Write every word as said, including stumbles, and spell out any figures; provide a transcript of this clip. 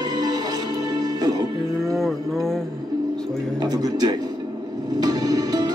Hello. Any more? No. So you Have a good day.